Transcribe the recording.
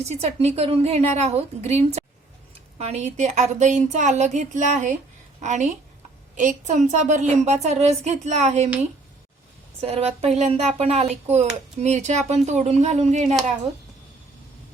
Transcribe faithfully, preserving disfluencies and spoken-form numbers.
चटणी करून घेणार आहोत ग्रीन. आणि इथे अर्ध इंच आलं घेतलं आहे आणि एक चमचाभर लिंबाचा रस घेतला आहे मी. सर्वात पहिल्यांदा आपण आले को मिरच्या आपण तोडून घालून घेणार आहोत.